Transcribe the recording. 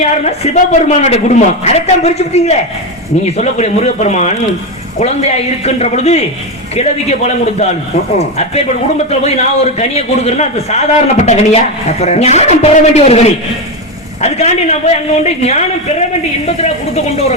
யாருன்னா சிவபெருமானுடைய குடும்பம். அதைத்தான் பிரிச்சு விட்டீங்களே. நீங்க சொல்லக்கூடிய முருகப்பெருமான் குழந்தையா இருக்கின்ற பொழுது கிழவிக்கு பலன் கொடுத்தால், அப்பேற்பட்ட குடும்பத்துல போய் நான் ஒரு கனியை கொடுக்கிறேன்னா அது சாதாரணப்பட்ட கனியா? ஞானம் பெற வேண்டிய ஒரு கனி. அதுக்காண்டி நான் போய் அங்க கொண்டு ஞானம் பெற வேண்டிய இன்பத்தில கொடுக்க கொண்டு ஒரு